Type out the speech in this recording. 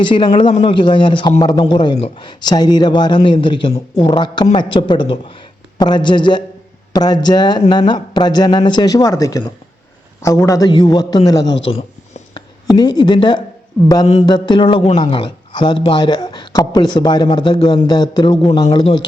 ശീലങ്ങൾ നമ്മൾ നോക്കിക്കഴിഞ്ഞാൽ സമ്മർദ്ദം കുറയുന്നു, ശരീരഭാരം നിയന്ത്രിക്കുന്നു, ഉറക്കം മെച്ചപ്പെടുന്നു, പ്രജനനശേഷി വർദ്ധിക്കുന്നു, അതുകൂടാതെ യുവത്വം നിലനിർത്തുന്നു. ഇനി ഇതിൻ്റെ ബന്ധത്തിലുള്ള ഗുണങ്ങൾ, അതായത് കപ്പിൾസ് ഭാര്യ ഭർത്താവ് ബന്ധത്തിലുള്ള ഗുണങ്ങൾ നോക്കി.